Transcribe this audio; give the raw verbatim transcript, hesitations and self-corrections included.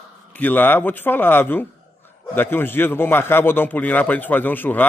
Que lá, vou te falar, viu? Daqui uns dias eu vou marcar, vou dar um pulinho lá pra gente fazer um churrasco.